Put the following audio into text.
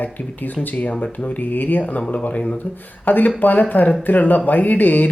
ആക്ടിവിറ്റീസും ചെയ്യാൻ പറ്റുന്ന ഒരു ഏരിയ നമ്മൾ പറയുന്നത്. അതിൽ പല തരത്തിലുള്ള വൈഡ് ഏരിയ.